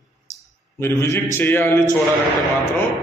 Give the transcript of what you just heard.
మీరు విజిట్ చేయాలి, చూడాలంటే మాత్రం.